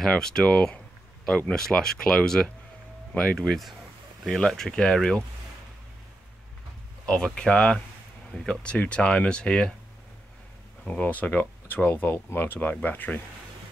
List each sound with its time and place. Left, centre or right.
0.0 s speech: centre
7.3 s speech: centre
10.8 s speech: centre